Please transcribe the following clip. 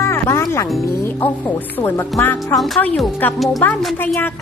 บ้านหลังนี้โอ้โห สวยมากๆ พร้อมเข้าอยู่กับหมู่บ้านมนทยา